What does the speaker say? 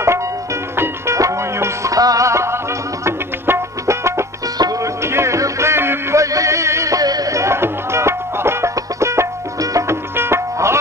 کوئی ساہ سرکیندی پئی۔